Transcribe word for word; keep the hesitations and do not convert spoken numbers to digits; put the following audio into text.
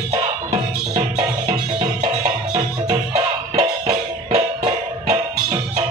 (no speech)